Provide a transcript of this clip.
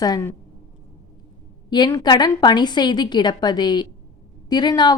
என் கடன் பணிசெய்து கிடப்பதே.